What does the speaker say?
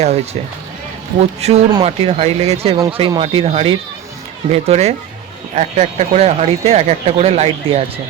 হয়েছে। প্রচুর মাটির হাঁড়ি লেগেছে এবং সেই মাটির হাঁড়ির ভেতরে একটা একটা করে হাঁড়িতে এক একটা করে লাইট দেওয়া আছে।